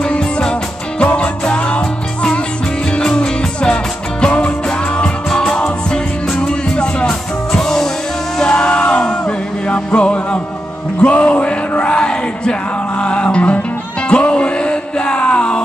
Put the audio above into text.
Louisa, going down, see sweet Louisa, going down on sweet Louisa, going down, baby, I'm going right down, I'm going down.